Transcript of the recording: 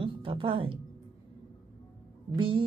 ต่อไป B.